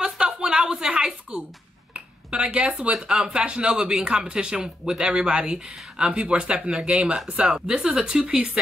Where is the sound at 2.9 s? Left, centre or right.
Centre.